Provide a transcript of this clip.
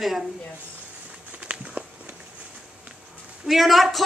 Yes. We are not